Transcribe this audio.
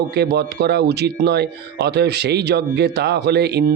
কাউকে বধ করা উচিত নয়। অতএব সেই যজ্ঞে তা হলে।